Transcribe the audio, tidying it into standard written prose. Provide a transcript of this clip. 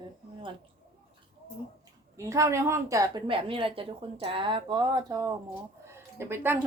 ไม่วัน กินข้าวในห้องจะเป็นแบบนี้แหละจ้ะทุกคนจ้าก็ชอบหมอจะไปตั้ง